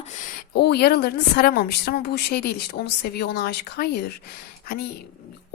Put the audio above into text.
O yaralarını saramamıştır ama bu şey değil işte onu seviyor, ona aşık. Hayır. Hani.